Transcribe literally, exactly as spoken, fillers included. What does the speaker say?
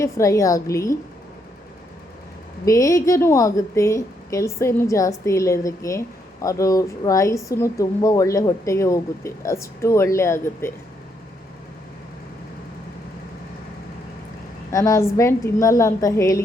Fry ಆಗಲಿ. ಬೇಗನೂ ಆಗುತ್ತೆ, ಕೆಲಸ ಏನು ಜಾಸ್ತಿ ಇಲ್ಲ ಇದಕ್ಕೆ. ಅದು ರೈಸೂ ತುಂಬ ಒಳ್ಳೆ ಹೊಟ್ಟೆಗೆ ಹೋಗುತ್ತೆ, ಅಷ್ಟು ಒಳ್ಳೆ ಆಗುತ್ತೆ. ನನ್ನ ಹಸ್ಬೆಂಡ್ ತಿನ್ನಲ್ಲ ಅಂತ ಹೇಳಿ.